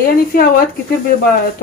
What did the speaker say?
يعني في أوقات كتير بيبقى.